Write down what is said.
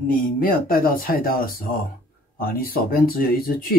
你没有带到菜刀的时候啊，你手边只有一支锯。